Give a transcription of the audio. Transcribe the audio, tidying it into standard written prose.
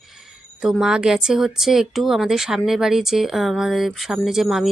তো মা গেছে হচ্ছে একটু আমাদের সামনের বাড়ি যে, আমাদের সামনে যে মামি।